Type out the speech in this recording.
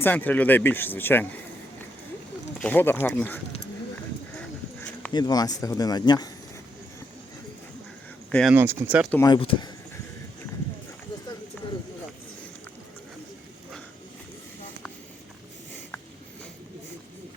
В центрі людей більше, звичайно. Погода гарна. І 12 година дня. І анонс концерту має бути.